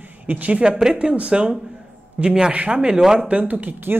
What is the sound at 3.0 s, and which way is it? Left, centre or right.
Speech, centre.